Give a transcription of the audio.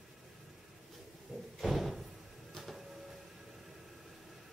(no speech)